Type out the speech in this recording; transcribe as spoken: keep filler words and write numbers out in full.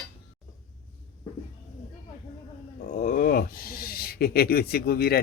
ও সেই হয়েছে গো বিরিয়ানি।